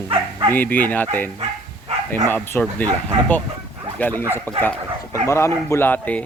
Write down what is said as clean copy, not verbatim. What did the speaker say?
Binibigay natin ay ma-absorb nila. Ano po? Galing yun sa pagkain. So pag maraming bulate,